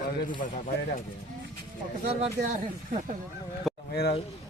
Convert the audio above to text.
ఒకసారి పడితే.